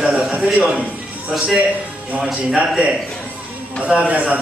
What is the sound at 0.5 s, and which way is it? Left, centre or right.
Speech, right.